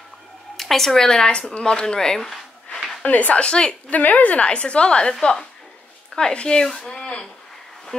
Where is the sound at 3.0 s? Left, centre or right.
Left.